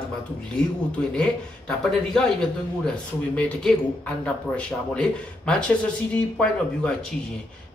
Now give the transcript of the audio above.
မှာသူ၄ဂိုးသွင်းတယ်။ဒါပနတီကကြီးပဲသွင်းဂိုးတယ်ဆိုပေမဲ့တကယ့်ကို under pressure ပေါ့လေ။ Manchester City point of view ကကြည့်ရင်